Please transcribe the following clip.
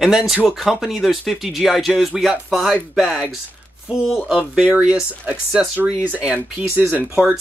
And then to accompany those 50 G.I. Joes, we got 5 bags full of various accessories and pieces and parts.